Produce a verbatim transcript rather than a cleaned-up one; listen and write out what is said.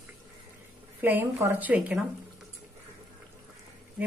Flame കുറച്ച് വെക്കണം.